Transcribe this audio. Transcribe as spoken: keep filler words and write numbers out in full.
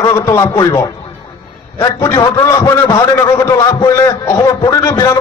নাগৰিকত্ব লাভ কৰিব। এক কোটি সত্তৰ লাখ মানুহে ভাৰতীয় নাগৰিকত্ব লাভ কৰিলে অসমৰ প্ৰতিটো বিধান।